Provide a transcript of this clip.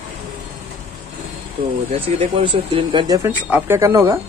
तो जैसे कि देखो इसको क्लीन कर दिया फ्रेंड्स। आप क्या करना होगा,